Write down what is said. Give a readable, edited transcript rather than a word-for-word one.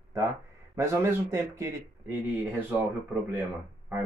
Tá? Mas ao mesmo tempo que ele resolve o problema.